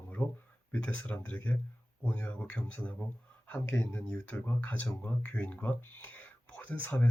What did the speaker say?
밑에 사람들에게 온유하고 겸손하고 함께 있는 이웃들과 가정과 교인과 모든 사회.